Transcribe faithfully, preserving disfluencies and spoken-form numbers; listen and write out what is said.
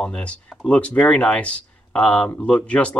On this. Looks very nice. Um, look just